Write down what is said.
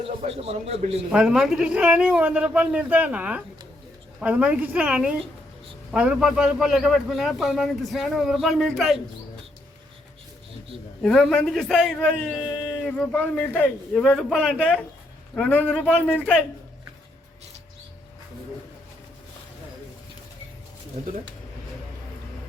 సంపాదించి మనం కూడా బిల్డింగ్. 10 మందికి ఇచ్చినా కానీ 100 రూపాయలు మిగులుతాయన్నా. 10 మందికి ఇచ్చినా కానీ 10 రూపాయలు 10 రూపాయలు లెక్క పెట్టుకున్నా 10 మందికి ఇచ్చినా కానీ 100 రూపాయలు మిగులుతాయి. 20 మందికి ఇస్తే 20 రూపాయలు మిగులుతాయి. 20 రూపాయలు అంటే 200 రూపాయలు మిగులుతాయి. ఎంతనే?